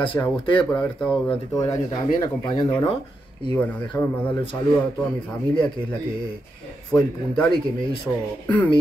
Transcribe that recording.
Gracias a ustedes por haber estado durante todo el año también acompañándonos. Y bueno, déjame mandarle un saludo a toda mi familia, que es la que fue el puntal y que me hizo.